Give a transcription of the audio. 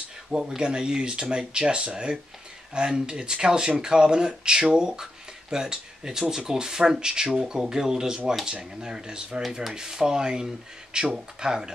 What we're going to use to make gesso, and it's calcium carbonate, chalk, but it's also called French chalk or Gilder's whiting, and there it is, very, very fine chalk powder.